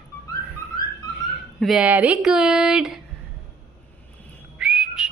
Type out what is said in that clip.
Very good.